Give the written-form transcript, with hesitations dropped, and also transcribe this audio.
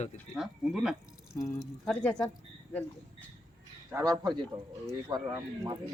હા, ઊંધું ને? ફરજે, ચાલ જલ્દી. ચાર વાર ફરજે તો એક વાર આમ માથે.